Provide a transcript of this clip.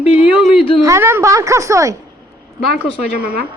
Biliyor muydunuz? Hemen banka soy. Banka soyacağım hemen.